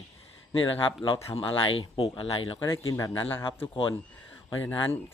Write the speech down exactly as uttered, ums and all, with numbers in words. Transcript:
นี่แหละครับ เราทำอะไรปลูกอะไรเราก็ได้กินแบบนั้นแหละครับ ทุกคน เพราะฉะนั้น